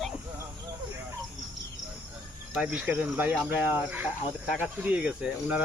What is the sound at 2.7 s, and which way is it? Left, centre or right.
Speech, centre.